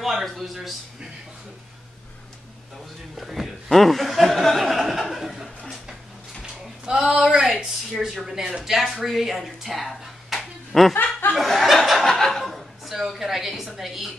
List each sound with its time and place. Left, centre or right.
0.0 s a man's voice: centre
3.2 s speech: centre
6.4 s a sound: centre
7.2 s speech: centre
11.0 s speech: left
11.3 s speech: centre